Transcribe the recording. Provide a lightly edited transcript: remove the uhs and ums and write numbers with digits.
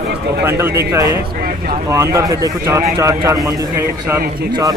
और पंडल देख रहे हैं और अंदर से देखो चार चार चार मंदिर है एक साथ चार।